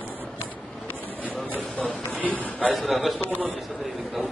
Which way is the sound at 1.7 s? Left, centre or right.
Left.